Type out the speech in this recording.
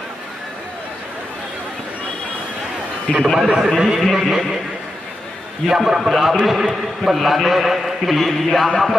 यहाँ पर बराबरी पर लाने के लिए यहाँ पर।